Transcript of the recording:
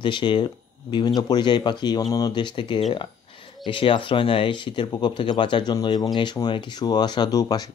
দেশে বিভিন্ন পরিযায়ী পাখি অন্যান্য দেশ থেকে এসে আশ্রয় নেয় শীতের প্রকোপ থেকে বাঁচার জন্য, এবং এই সময় কিছু অসাধু।